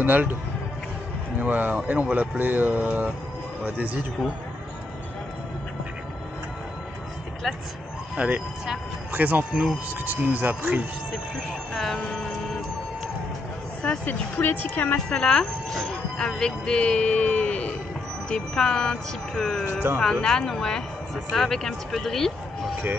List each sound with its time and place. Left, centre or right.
0.0 s speech: right
1.4 s speech: right
8.2 s speech: right
9.5 s speech: centre
10.0 s speech: right
11.7 s speech: centre
13.8 s speech: left
15.0 s speech: centre